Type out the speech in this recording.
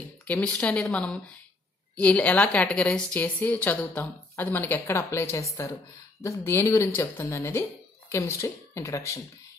Chemistry అనేది మనం ఎలా కేటగరైజ్ చేసి చదువుతాం, అది మనకి ఎక్కడ అప్లై చేస్తారు, దేని గురించి చెప్తుంది అనేది కెమిస్ట్రీ ఇంట్రడక్షన్.